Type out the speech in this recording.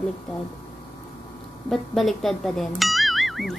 Baliktad. Ba't baliktad pa din? Hindi.